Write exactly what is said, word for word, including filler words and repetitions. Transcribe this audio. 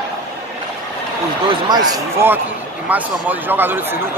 Os dois mais fortes e mais famosos jogadores de sinuca.